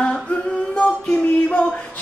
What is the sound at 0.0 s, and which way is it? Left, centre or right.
Singing, centre.